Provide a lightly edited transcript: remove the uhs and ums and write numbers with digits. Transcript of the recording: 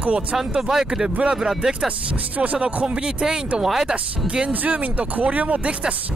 をちゃんとバイクでブラブラできたし、視聴者のコンビニ店員とも会えたし、原住民と交流もできたし。